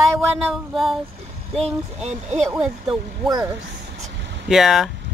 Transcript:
One of those things, and it was the worst. Yeah.